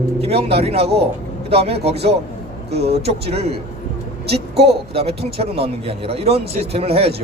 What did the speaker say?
기명 날인하고 그 다음에 거기서 그 쪽지를 찢고 그 다음에 통째로 넣는 게 아니라 이런 시스템을 해야죠.